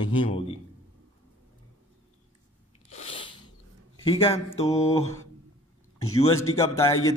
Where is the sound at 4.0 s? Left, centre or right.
Centre.